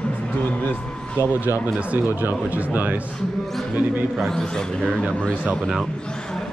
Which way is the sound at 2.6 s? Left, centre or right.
Right.